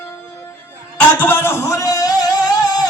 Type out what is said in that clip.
একবার হরে।